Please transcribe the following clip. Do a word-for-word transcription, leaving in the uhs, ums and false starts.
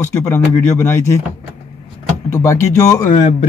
उसके ऊपर हमने वीडियो बनाई थी। तो बाकी जो।